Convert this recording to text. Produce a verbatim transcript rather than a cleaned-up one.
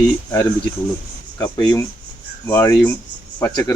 ആരംഭിച്ചിട്ടുള്ളത്. കപ്പയും വാഴയും പച്ചക്കറി.